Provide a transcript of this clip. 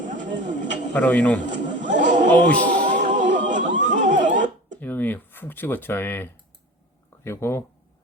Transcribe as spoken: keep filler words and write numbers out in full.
바로 이놈. 아우씨, 이놈이 훅 찍었죠. 예. 그리고.